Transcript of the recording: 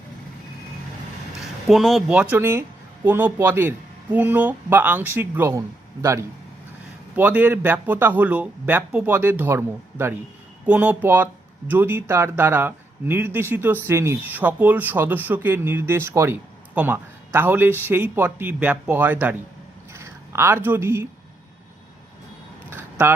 কোনো বচনে কোনো পদের পূর্ণ বা আংশিক গ্রহণ। পদের ব্যাপ্যতা হল ব্যাপ্য পদের ধর্ম। কোনো পদ যদি তার দ্বারা নির্দেশিত শ্রেণীর সকল সদস্যকে নির্দেশ করে, তাহলে সেই পদটি ব্যাপ্য হয়। আর যদি তার